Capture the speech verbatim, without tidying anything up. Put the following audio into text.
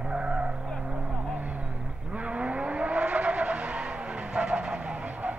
(no speech)